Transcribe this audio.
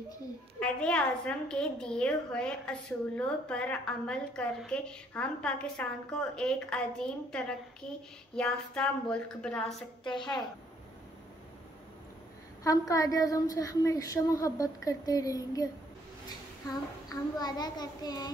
थी। क़ायदे आज़म के दिए हुए असूलों पर अमल करके हम पाकिस्तान को एक अज़ीम तरक्की याफ्ता मुल्क बना सकते हैं। हम क़ायदे आज़म से हमेशा मोहब्बत करते रहेंगे। हम वादा करते हैं।